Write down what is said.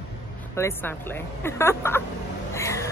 Let's not play.